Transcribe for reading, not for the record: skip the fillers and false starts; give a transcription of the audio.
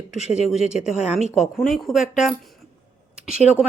একটু সেজে গুজে যেতে হয়। আমি কখনোই খুব একটা সেরকম।